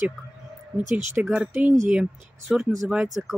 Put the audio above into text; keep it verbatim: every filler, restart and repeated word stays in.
Метельчатой гортензии. Сорт называется.